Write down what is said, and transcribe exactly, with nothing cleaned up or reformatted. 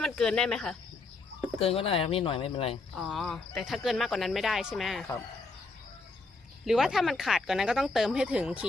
มันเกินได้ไหมคะ เกินก็ได้ครับนิดหน่อยไม่เป็นไร อ๋อ แต่ถ้าเกินมากกว่านั้นไม่ได้ใช่ไหม ครับ หรือว่าถ้ามันขาดกว่านั้นก็ต้องเติมให้ถึงขีด